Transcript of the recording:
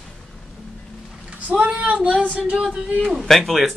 Slow down, Liz, enjoy the view. Thankfully, it's